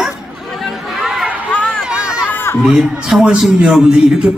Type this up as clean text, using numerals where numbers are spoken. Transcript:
우리 창원 시민 여러분들이 이렇게.